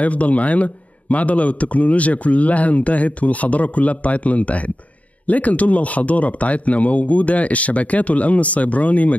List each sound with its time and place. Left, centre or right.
0.0 s a man's voice: left